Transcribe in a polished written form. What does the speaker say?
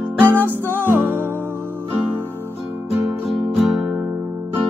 Bel instant.